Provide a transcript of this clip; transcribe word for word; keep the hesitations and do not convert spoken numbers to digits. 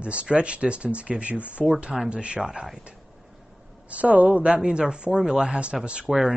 The stretch distance gives you four times the shot height. So that means our formula has to have a square.